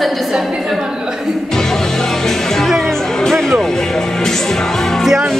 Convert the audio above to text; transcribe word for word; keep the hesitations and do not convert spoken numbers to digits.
San Giuseppe. Ti hanno.